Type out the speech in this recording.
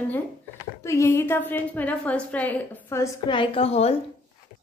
है। तो यही था फ्रेंड्स मेरा फर्स्ट क्राई का हॉल।